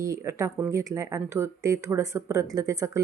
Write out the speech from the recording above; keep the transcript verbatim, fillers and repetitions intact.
टाकून घेतला आहे आणि तो ते थोडंसं परतलं, त्याचा कलर.